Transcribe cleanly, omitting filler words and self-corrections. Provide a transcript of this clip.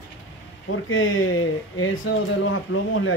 Porque eso de los aplomos le